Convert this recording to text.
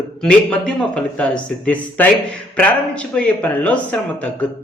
మధ్యమ ఫలితాలు సిద్ధిస్తాయి. ప్రారంభించబోయే పనుల్లో శ్రమ తగ్గుతుంది.